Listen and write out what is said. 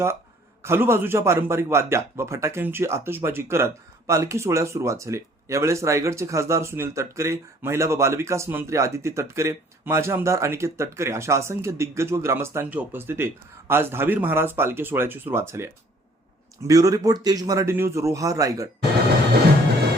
खालू बाजूच्या पारंपरिक वाद्यात व फटाक्यांची आतषबाजी करत पालखी सोहळ्यास सुरुवात झाली. यावेळेस रायगडचे खासदार सुनील तटकरे, महिला व बालविकास मंत्री आदिती तटकरे, माजी आमदार अनिकेत तटकरे अशा असंख्य दिग्गज व ग्रामस्थांच्या उपस्थितीत आज धावीर महाराज पालखी सोहळ्याची सुरुवात झाली आहे. Bureau report, Tej Marathi news, Roha, Raigad.